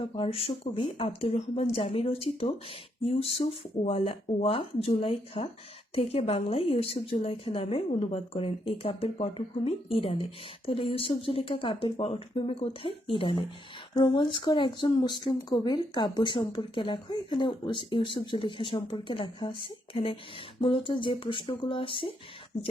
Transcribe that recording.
পারস্য কবি আব্দুর রহমান জামি রচিত ইউসুফ ওয়া জুলাইখা থেকে বাংলায় ইউসুফ জুলাইখা নামে অনুবাদ করেন। এই কাব্যের পটভূমি ইরানে। তাহলে ইউসুফ জুলেখা কাব্যের পটভূমি কোথায়? ইরানে। রোমান্সকর একজন মুসলিম কবির কাব্য সম্পর্কে লেখো। এখানে ইউসুফ জুলেখা সম্পর্কে লেখা আছে। এখানে মূলত যে প্রশ্নগুলো আছে।